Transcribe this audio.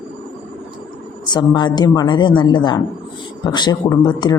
സമ്പാദ്യം വളരെ നല്ലതാണ്. പക്ഷേ കുടുംബത്തിലുള്ള.